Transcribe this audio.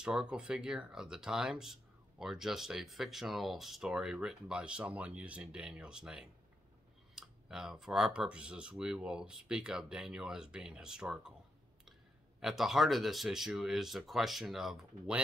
Historical figure of the times or just a fictional story written by someone using Daniel's name? For our purposes, we will speak of Daniel as being historical. At the heart of this issue is the question of when.